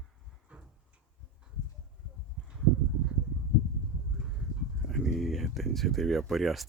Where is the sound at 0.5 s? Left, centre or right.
Right.